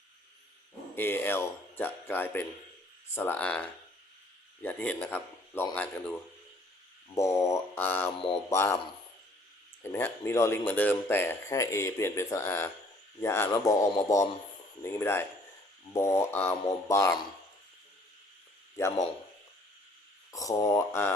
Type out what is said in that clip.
AL จะกลายเป็นสระอา อย่างที่เห็นนะครับ ลองอ่านกันดู บออามอบาม เห็นไหมฮะ มีลอลิงเหมือนเดิม แต่แค่ A เปลี่ยนเป็นสระอา อย่าอ่านว่าบออมบอมอย่างนี้ไม่ได้ บออามอบาม ยาหมอง คออา